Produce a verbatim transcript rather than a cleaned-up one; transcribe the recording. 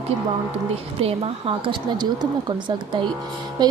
బాగుంటుంది. ప్రేమ, ఆకర్షణ జీవితంలో కొనసాగుతాయి.